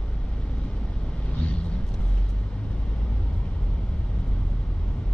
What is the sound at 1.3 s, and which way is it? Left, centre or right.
Vehicle, left.